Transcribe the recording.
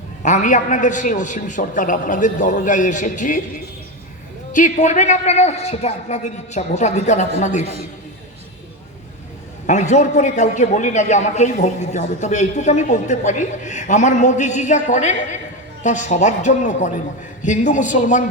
আমি আপনাদের সেই অসীম সরকার, আপনাদের দরজায় এসেছি। কি করবেন আপনারা সেটা আপনাদের ইচ্ছা, ভোটাধিকার আপনাদের। আমি জোর করে কাউকে বলি না যে আমাকেই ভোট দিতে হবে, তবে এইটুকু আমি বলতে পারি, আমার মোদিজি যা করেন তা সবার জন্য করেন, হিন্দু মুসলমান।